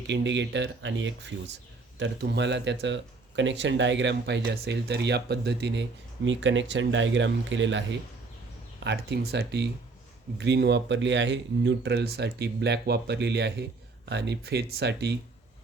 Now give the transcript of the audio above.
एक इंडिकेटर आणि एक फ्यूज. तर तुम्हाला त्याचं कनेक्शन डायग्रॅम पाहिजे असेल तर या पद्धतीने मी कनेक्शन डायग्रॅम केलेला आहे. आर्थिंगसाठी ग्रीन वापरली आहे, न्यूट्रलसाठी ब्लॅक वापरलेली आहे आणि फेजसाठी.